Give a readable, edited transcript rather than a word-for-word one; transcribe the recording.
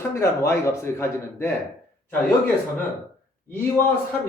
3이라는 y 값을 가지는데, 자, 여기에서는 2와 3이